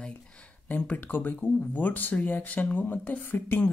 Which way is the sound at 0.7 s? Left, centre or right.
Left.